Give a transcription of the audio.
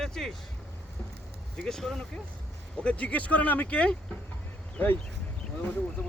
জিজ্ঞেস করেন ওকে, ওকে জিজ্ঞেস করেন আমি কে। এই।